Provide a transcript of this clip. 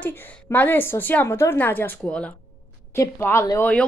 Ma adesso siamo tornati a scuola. Che palle, oh, io.